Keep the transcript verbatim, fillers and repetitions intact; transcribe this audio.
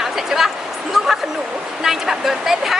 ำเสร็จใช่ป่ะนุ่งผ้าขนหนูนางจะแบบเดินเต้นให้